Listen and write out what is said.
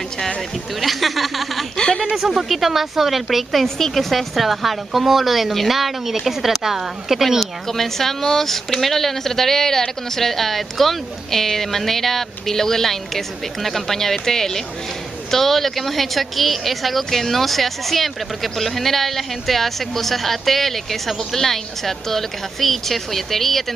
Manchadas de pintura. Cuéntanos un poquito más sobre el proyecto en sí que ustedes trabajaron, cómo lo denominaron y de qué se trataba, qué tenía. Comenzamos, primero nuestra tarea era dar a conocer a Edcom de manera below the line, que es una campaña BTL. Todo lo que hemos hecho aquí es algo que no se hace siempre, porque por lo general la gente hace cosas ATL, que es above the line, o sea, todo lo que es afiche, folletería.